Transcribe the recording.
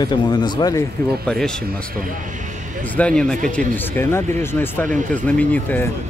Поэтому и назвали его Парящим мостом. Здание на Котельнической набережной, Сталинка знаменитая.